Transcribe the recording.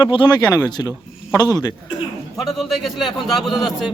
প্রথমে কেন গেছিল? ফটো তুলতে? ফটো তুলতে গেছিল, এখন যা বোঝা যাচ্ছে।